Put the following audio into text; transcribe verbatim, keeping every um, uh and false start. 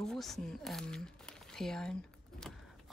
Losen ähm, Perlen.